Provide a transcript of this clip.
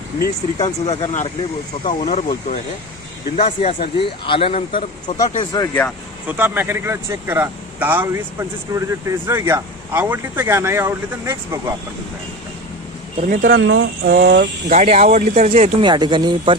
मी श्रीकांत सुधाकर नारखेडे, स्वतः ओनर बोलतोय. हे बिंदास या सरजी. आल्यानंतर स्वतः टेस्ट ड्राईव्ह घ्या, स्वतः मेकॅनिकला चेक करा. 10, 20, 25 किलोमीटरची टेस्ट ड्राईव्ह घ्या. आवडली तर घ्या, नाही आवडली तर नेक्स्ट बघू आपण तुमच्या. तर मित्रांनो, गाडी आवडली तर जे तुम्ही या ठिकाणी.